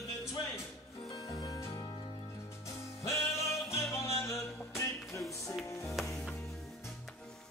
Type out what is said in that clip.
Between the devil and the deep blue sea.